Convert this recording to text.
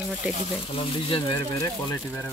Teddy bag. Design ಬೇರೆ ಬೇರೆ, quality ಬೇರೆ.